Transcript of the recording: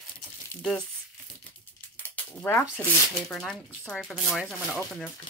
This Rhapsody paper, and I'm sorry for the noise. I'm going to open this because